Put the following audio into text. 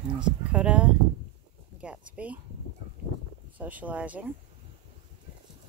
There's Coda, Gatsby, socializing.